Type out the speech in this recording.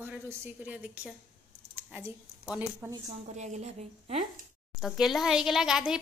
ଘରେ ରୋଷେଇ କରିବା, ଦେଖିବା ଆଜି ପନିର ଫନିର କ'ଣ କରିବା ଗେହ୍ଲା ପାଇଁ। ହେଁ, ତ ଗେହ୍ଲା ହେଇଗଲା ଗାଧେଇ।